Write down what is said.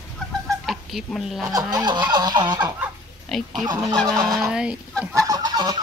ไอ้กิฟมันร้าย ไอ้กิฟมันร้าย